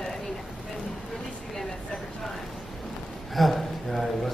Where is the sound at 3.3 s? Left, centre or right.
Centre.